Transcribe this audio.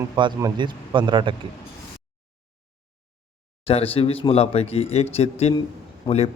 5 म्हणजेच 15%. 420 मुलांपैकी 1/3 मुले.